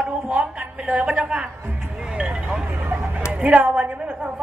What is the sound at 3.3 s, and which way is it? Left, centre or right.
A woman's voice, right.